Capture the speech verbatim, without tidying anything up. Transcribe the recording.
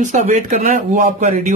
का वेट करना है, वो आपका रेडी।